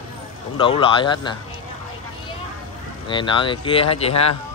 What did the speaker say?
Cũng đủ loại hết nè. Ngày nọ ngày kia hả chị ha?